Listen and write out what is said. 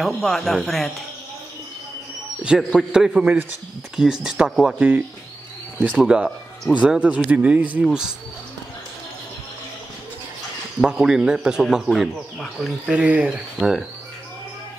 Derrubado da frente. Gente, foi três famílias que se destacou aqui nesse lugar. Os Antas, os Diniz e os Marcolino, né? Pessoal do Marcolino. Marcolino Pereira. É.